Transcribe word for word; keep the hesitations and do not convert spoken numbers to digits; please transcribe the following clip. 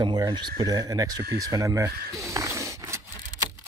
Somewhere and just put a, an extra piece when I'm uh,